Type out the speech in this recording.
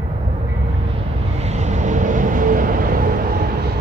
(no speech)